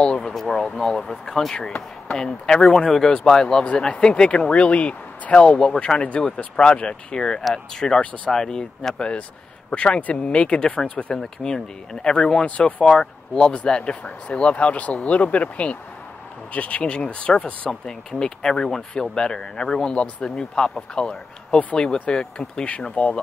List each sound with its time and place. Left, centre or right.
0.0 s a sound: centre
0.7 s speech: centre; by 12.8 s left
12.8 s speech: centre
17.6 s speech: centre